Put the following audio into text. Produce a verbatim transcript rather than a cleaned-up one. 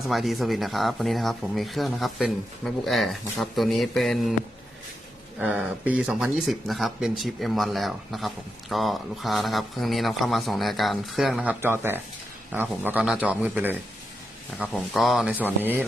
สมายทีสวิตนะครับวันนี้นะครับผมมีเครื่องนะครับเป็น MacBook Air นะครับตัวนี้เป็น เอ่อปี สองพันยี่สิบ นะครับเป็นชิป เอ็ม วัน แล้วนะครับผมก็ลูกค้านะครับเครื่องนี้นำเข้ามาส่งในอาการเครื่องนะครับ จอแตกนะครับผมแล้วก็หน้าจอมืดไปเลย นะครับผมก็ในส่วนนี้